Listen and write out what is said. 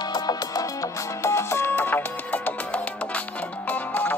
(no speech)